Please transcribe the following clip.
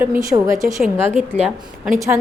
मी शेवगाच्या शेंगा घेतल्या आणि छान.